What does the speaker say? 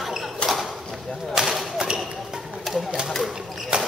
嘛诚好啊，讲诚较袂。